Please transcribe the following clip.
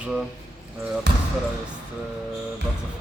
Atmosfera jest bardzo